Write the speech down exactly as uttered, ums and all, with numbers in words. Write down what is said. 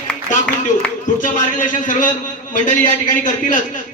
दाखवून देऊ. पुढचं मार्गदर्शन सर्व मंडळी या ठिकाणी करतीलच.